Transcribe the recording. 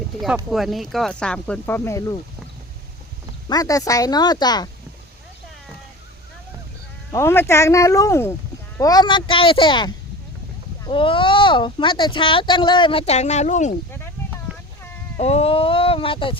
ครอบครัวนี้ก็สามคนพ่อแม่ลูก มาแต่ใส่นอจ้ะ โอ้มาจากนาลุงโอ้มาไกลแท้ โอ้ มาแต่เช้าจังเลยมาจากนาลุง จะได้ไม่ร้อนค่ะ โอ้มาแต่